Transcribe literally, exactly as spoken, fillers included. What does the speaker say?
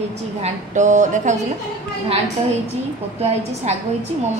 ହେଇଛି ଘାଣ୍ଟ, ଦେଖାଯାଉଛି ନା? ଘାଣ୍ଟ ହେଇଛି, ପତୁଆ ହେଇଛି, ଶାଗ ହେଇଛି। ମୋ।